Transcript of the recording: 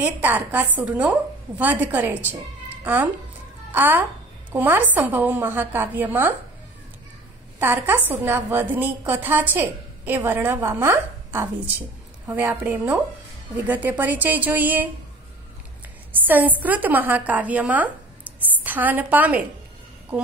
તારકાસુરનો વધ કરે છે. આમ આ કુમાર સંભવ મહાકાવ્યમાં તારકાસુરના વધની કથા છે એ વર્ણવવામાં આવી છે. હવે આપણે એમનો વિગતે પરિચય જોઈએ. સંસ્કૃત મહાકાવ્યમાં સ્થાન પામેલ.